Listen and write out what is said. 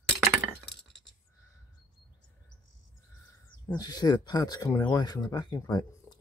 As you see, the pad's coming away from the backing plate.